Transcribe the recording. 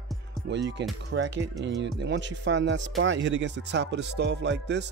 where you can crack it, and once you find that spot, you hit against the top of the stove like this.